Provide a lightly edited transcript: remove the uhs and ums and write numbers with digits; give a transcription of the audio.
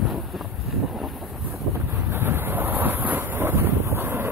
(no speech)